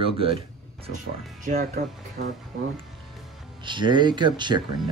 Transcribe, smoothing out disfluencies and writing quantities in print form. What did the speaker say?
Real good so far. Jakob Chychrun. Jakob Chychrun.